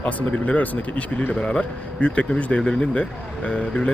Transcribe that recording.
Aslında birbirleri arasındaki işbirliğiyle beraber büyük teknoloji devlerinin de birbirlerine